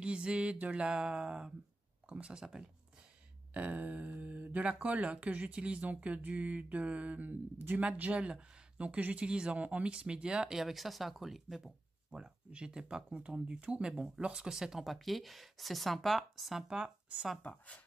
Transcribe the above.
Utiliser de la... Comment ça s'appelle? De la colle que j'utilise, donc du mat gel, donc que j'utilise en mix média, et avec ça, ça a collé. Mais bon, voilà, j'étais pas contente du tout. Mais bon, lorsque c'est en papier, c'est sympa, sympa, sympa.